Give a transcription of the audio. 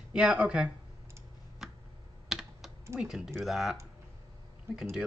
Yeah, okay. We can do that. We can do